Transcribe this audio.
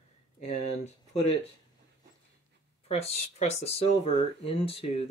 and press the silver into